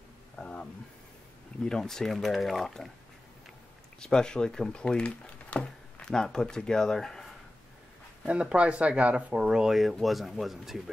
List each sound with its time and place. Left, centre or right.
0.4 s a sound: centre
1.6 s speech: centre
4.0 s speech: centre
8.3 s speech: centre